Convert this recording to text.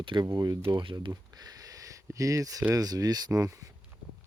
Потребують догляду. І це, звісно,